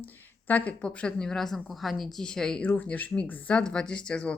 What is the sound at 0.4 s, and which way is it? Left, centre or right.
A woman's voice, left.